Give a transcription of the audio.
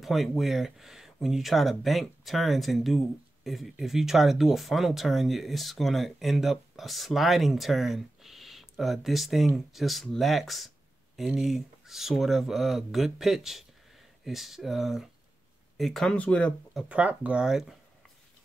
Point where when you try to bank turns and do, if you try to do a funnel turn, it's going to end up a sliding turn. This thing just lacks any sort of good pitch. It comes with a prop guard.